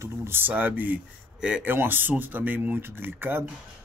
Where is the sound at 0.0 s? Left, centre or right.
Right.